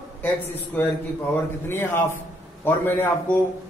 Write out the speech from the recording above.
X square की power कितनी है, हाफ। और मैंने आपको